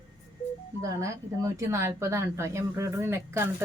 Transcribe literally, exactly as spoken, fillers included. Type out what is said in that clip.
ഇതാണ് ഇരുന്നൂറ്റി നാൽപ്പതാണ് കേട്ടോ. എംബ്രോയ്ഡറി നെക്കാണ് കേട്ടോ.